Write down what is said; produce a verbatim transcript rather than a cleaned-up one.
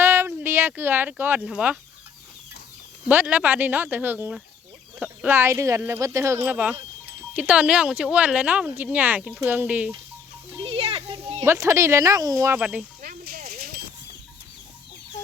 อมันเลียเกลือก่อนบ่ เบิดแล้วป่านนี้เนาะแต่หึงละ หลายเดือนเลยเบิดแต่หึงแล้วบ่ กินต่อเนื่องมันจะอ้วนเลยเนาะมันกินหญ้ากินเพืองดี เบิดเท่านี้เลยเนาะงัวบัดนี้ น้ำมันแดดนะลูก